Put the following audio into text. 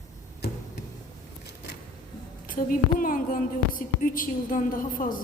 Tabi bu mangan dioksit 3 yıldan daha fazla.